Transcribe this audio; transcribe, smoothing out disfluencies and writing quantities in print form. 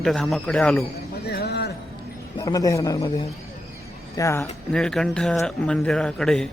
धामाकडे आलो. नर्मदे हर, नर्मदे हर. त्या निळकंठ मंदिराकडे.